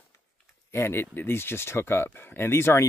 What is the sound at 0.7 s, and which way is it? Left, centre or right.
Speech, left.